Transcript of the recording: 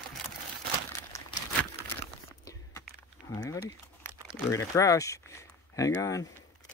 All right, buddy. We're gonna crash. Hang on.